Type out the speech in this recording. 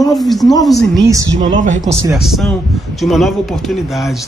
Novos inícios, de uma nova reconciliação, de uma nova oportunidade.